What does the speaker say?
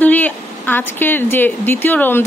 আজকের যে দ্বিতীয় রমজান।